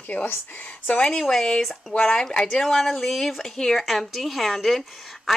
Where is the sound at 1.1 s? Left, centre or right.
Centre.